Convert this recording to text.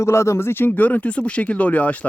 Uyguladığımız için görüntüsü bu şekilde oluyor ağaçlar.